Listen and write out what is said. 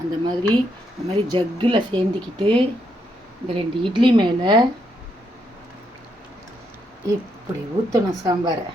அந்த மாதிரி இந்த மாதிரி ஜக்கில் சேர்ந்துக்கிட்டு இந்த 2 இட்லி மேலே இப்படி ஊற்றணும் சாம்பாரை.